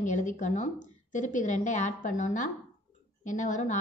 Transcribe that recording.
எழுதிக்கணும். திருப்பி இது ரெண்டையும் ஆட் பண்ணோன்னா என்ன வரும்?